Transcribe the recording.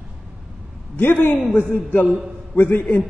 Giving with the